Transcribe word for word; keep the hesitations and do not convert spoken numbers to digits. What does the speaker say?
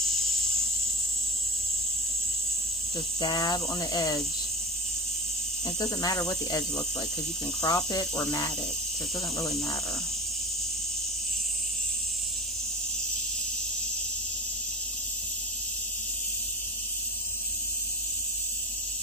Just dab on the edge. And it doesn't matter what the edge looks like because you can crop it or mat it, so it doesn't really matter.